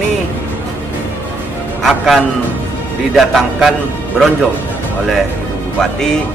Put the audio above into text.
Ini akan didatangkan bronjong oleh Ibu Bupati.